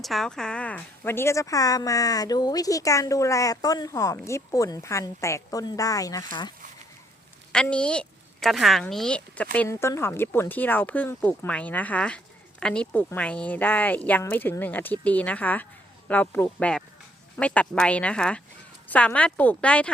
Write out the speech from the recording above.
เช้าค่ะ วันนี้ก็จะพามาดูวิธีการดูแลต้นหอมญี่ปุ่นพันธุ์แตกต้นได้นะคะ อันนี้กระถางนี้จะเป็นต้นหอมญี่ปุ่นที่เราเพิ่งปลูกใหม่นะคะ อันนี้ปลูกใหม่ได้ยังไม่ถึง1อาทิตย์ดีนะคะ เราปลูกแบบ ไม่ตัดใบนะคะ สามารถปลูกได้